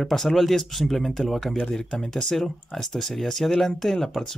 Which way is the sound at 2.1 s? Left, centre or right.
Centre.